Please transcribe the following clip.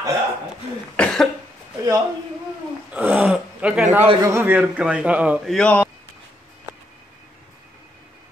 Ja. Okay, nou. Kan ek nog weer kry. Uh-oh. Ja.